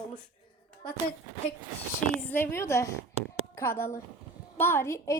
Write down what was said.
Olur. Zaten pek kişi izlemiyor da kanalı. Bari.